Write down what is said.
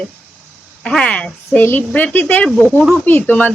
হ্যাঁ, সেলিব্রিটিদের বহুরূপী তোমাদের।